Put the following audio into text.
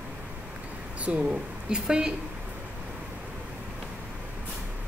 So if I